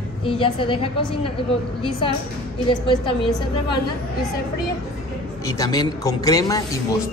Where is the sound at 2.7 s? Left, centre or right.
Centre.